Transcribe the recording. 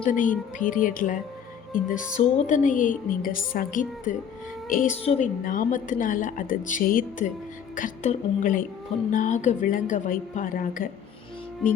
சோதனையின் பீரியடில் இந்த சோதனையை நீங்கள் சகித்து இயேசுவின் நாமத்தினால அதை ஜெயித்து கர்த்தர் உங்களை பொன்னாக விளங்க வைப்பாராக.